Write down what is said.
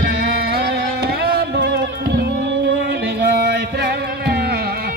មកខ្លួននឹងហើយប្រាំងណា។